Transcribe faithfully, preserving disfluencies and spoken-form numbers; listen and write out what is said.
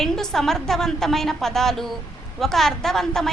రెండు సమర్థవంతమైన పదాలు ఒక అర్థవంతమైన.